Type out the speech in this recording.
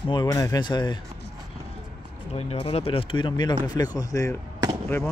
Muy buena defensa de Reino Ibarrola, pero estuvieron bien los reflejos de Remo.